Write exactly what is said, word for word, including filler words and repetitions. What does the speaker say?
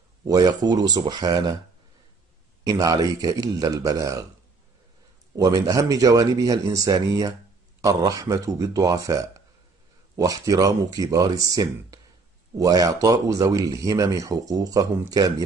ويقول سبحانه: إن عليك إلا البلاغ. ومن أهم جوانبها الإنسانية الرحمة بالضعفاء، واحترام كبار السن، وإعطاء ذوي الهمم حقوقهم كاملة.